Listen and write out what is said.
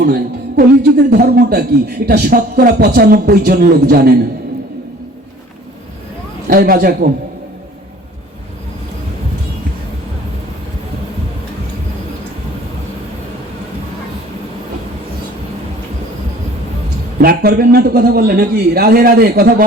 নয়। কলিযুগের ধর্মটা কি, এটা শতকরা 95 জন লোক জানে না। এই বাজা কম। রাগ করবেন না তো কথা বললে নাকি? রাধে রাধে কথা।